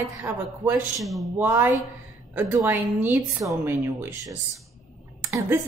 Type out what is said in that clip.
Have a question, why do I need so many wishes? And this